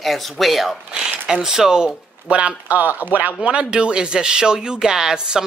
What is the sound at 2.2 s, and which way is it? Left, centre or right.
Speech, right.